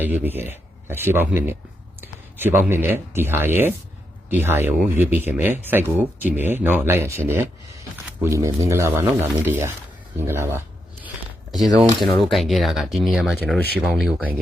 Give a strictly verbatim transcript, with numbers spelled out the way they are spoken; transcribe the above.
ရွေးပေးခဲ့တယ်ရှေ့ပေါင်းနှစ်နဲ့ရှေ့ပေါင်းနှစ်နဲ့ဒီဟာရဲ့ဒီဟာရဲ့ကိုရွေးပေးခဲ့မယ်။ Site ကိုကြည့်မယ်နော်လိုက်ရရှင်တယ်ဘူကြီးမယ်မင်္ဂလာပါနော်လာမင်းတရားမင်္ဂလာပါ။အရင်ဆုံးကျွန်တော်တို့ကင်ခဲ့တာကဒီနေရာမှာကျွန်တော်တို့ရှေ့ပေါင်းလေးကိုကင်ခဲ့။